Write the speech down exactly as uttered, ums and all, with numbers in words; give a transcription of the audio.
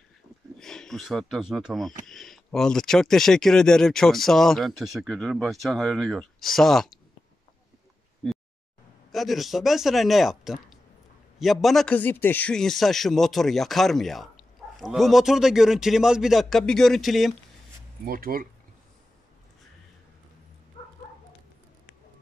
Bu saatten sonra tamam. Oldu. Çok teşekkür ederim. Çok Ben, sağ ol. Ben teşekkür ederim. Başcan hayrını gör. Sağ ol. Kadir Usta, ben sana ne yaptım? Ya bana kızıp da şu insan şu motoru yakar mı ya? Vallahi Bu motoru da görüntüleyeyim az bir dakika, bir görüntüleyeyim. Motor.